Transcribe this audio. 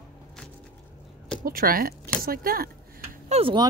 We'll try it just like that. That was a long